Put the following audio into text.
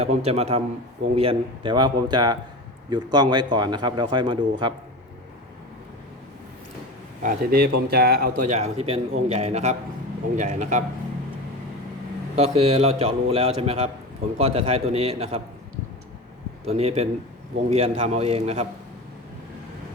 ผมจะมาทำวงเวียน แต่ว่าผมจะหยุดกล้องไว้ก่อนนะครับแล้วค่อยมาดูครับ ทีนี้ผมจะเอาตัวอย่างที่เป็นองค์ใหญ่นะครับ องค์ใหญ่นะครับ ก็คือเราเจาะรูแล้วใช่ไหมครับ ผมก็จะใช้ตัวนี้นะครับ ตัวนี้เป็นวงเวียนทำเอาเองนะครับ